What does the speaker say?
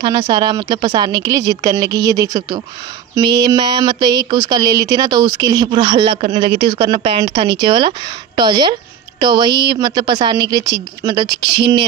था ना सारा मतलब पसारने के लिए जिद करने लगी। ये देख सकते हो मैं मतलब एक उसका ले ली थी ना, तो उसके लिए पूरा हल्ला करने लगी थी। उसका ना पैंट था नीचे वाला टॉजर, तो वही मतलब पसारने के लिए मतलब छीनने।